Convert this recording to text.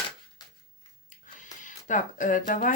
Так, давай.